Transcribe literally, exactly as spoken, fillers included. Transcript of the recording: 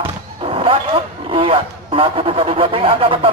Iya, masih bisa diblocking, angka bertambah.